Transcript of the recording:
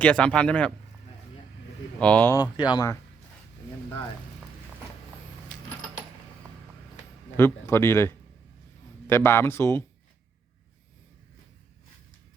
กียร์3,000ใช่ไหมครับ อ๋อ ที่เอามา อันนี้มันได้ ปึ๊บพอดีเลย แต่บ่ามันสูง